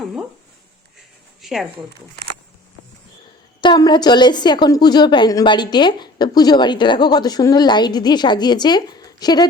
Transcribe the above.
সম্ভব শেয়ার করব। তো আমরা চলে এসেছি এখন পুজো বাড়িতে। তো পুজো বাড়িটা দেখো কত সুন্দর লাইট দিয়ে সাজিয়েছে। সেটা।